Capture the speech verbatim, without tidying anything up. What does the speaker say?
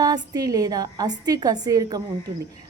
అస్థి లేదా అస్థి కశేరుకం ఉంటుంది.